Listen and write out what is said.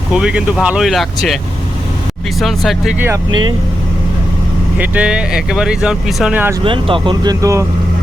খুবই কিন্তু ভালোই লাগছে। পিছন সাইড থেকে আপনি হেঁটে একেবারেই যখন পিছনে আসবেন তখন কিন্তু